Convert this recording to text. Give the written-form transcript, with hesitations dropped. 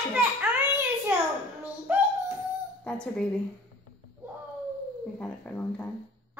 But I want to show me baby. That's her baby. Yay. We've had it for a long time.